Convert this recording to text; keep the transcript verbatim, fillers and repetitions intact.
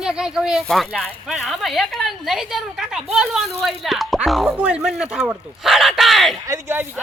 ને કઈક હવે. એલા, પણ આમાં એકલા નહીં જરૂર કાકા, બોલવાનું હોય એલા. આ તું બોલ, મને નથી આવડતું. સાડા ત્રણ. આવી ગયો, આવી ગયો.